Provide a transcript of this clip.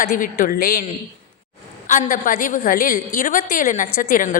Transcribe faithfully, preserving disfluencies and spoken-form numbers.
பதிவிட்டுள்ளேன். அந்த பதிவுகளில் இருபத்தேழு நட்சத்திரங்கள்.